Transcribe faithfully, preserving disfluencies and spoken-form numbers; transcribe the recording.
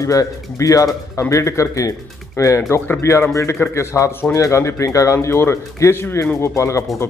B are Ambedkar के doctor B are Ambedkar के साथ सोनिया गांधी, प्रियंका गांधी और के सी वेणुगोपाल का फोटो।